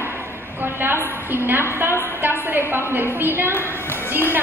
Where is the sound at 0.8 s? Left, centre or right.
Right.